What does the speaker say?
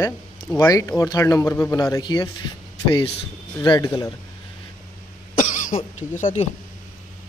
White और third number पे बना रखी है face red colour. ठीक है साथियों।